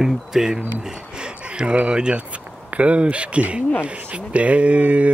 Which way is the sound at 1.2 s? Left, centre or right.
Centre.